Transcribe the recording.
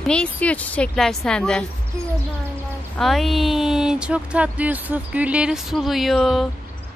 Ne istiyor çiçekler senden? Bu istiyor benden. Ay çok tatlı Yusuf, gülleri suluyor.